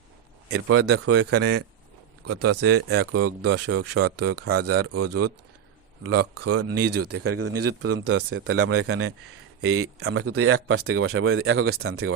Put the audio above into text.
এরপর দেখো এখানে কত আছে? একক, দশক, শতক, হাজার, অযুত, লক্ষ, নিযুত। এখানে কিন্তু নিযুত পর্যন্ত আছে। তাহলে আমরা এখানে আমরা কিন্তু এক পাশ থেকে বসাবো, একক স্থান থেকে।